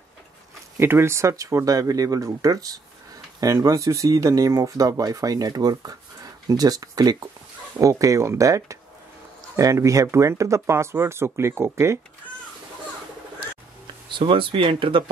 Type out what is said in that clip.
It will search for the available routers, and once you see the name of the Wi-Fi network, just click OK on that, and we have to enter the password, so click OK. So once we enter the